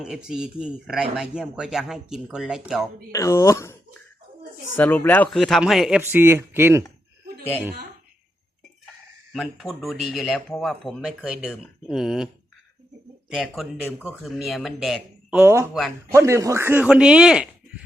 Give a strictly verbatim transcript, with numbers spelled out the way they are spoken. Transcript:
FC ที่ใครมาเยี่ยมก็จะให้กินคนละจอก โอ้สรุปแล้วคือทำให้ FC กิน แต่มันพูดดูดีอยู่แล้ว เพราะว่าผมไม่เคยดื่ม อืม แต่คนดื่มก็คือเมียมันแดก โอ้ ทุกวัน คนดื่มก็คือคนนี้